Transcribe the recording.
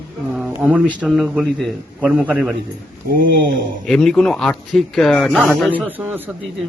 অমর মিষ্টান্ন গলিতে কর্মকারের বাড়িতে। ও। এমনি কোনো আর্থিক টানাটানি? না, সব সমস্যা।